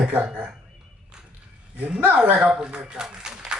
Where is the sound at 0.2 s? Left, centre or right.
Right.